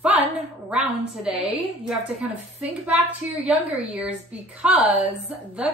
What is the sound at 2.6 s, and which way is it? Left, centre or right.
A woman's voice, centre.